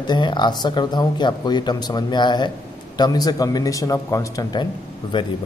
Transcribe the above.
हैं। आशा करता हूँ कि आपको ये टर्म समझ में आया है। Term is a combination of constant and variable.